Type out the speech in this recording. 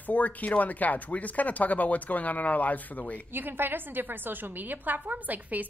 For Keto on the Couch. We just kind of talk about what's going on in our lives for the week. You can find us in different social media platforms like Facebook.